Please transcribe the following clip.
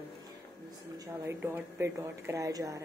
शीशा भाई डॉट पे डॉट कराया जा रहा है।